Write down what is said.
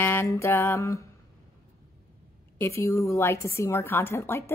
And if you like to see more content like